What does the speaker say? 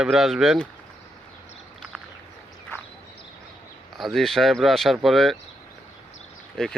সাহেবরা আসবেন। হাজী সাহেবরা আসার পরে।